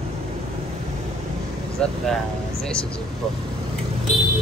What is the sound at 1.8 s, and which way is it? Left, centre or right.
Speech, centre.